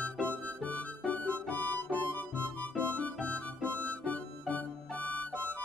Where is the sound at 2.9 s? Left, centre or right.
Left.